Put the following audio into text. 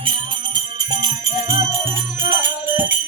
Hare.